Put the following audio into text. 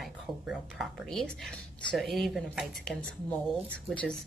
Antimicrobial properties. So it even fights against molds, which is